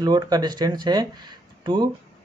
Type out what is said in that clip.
Load का distance है 2।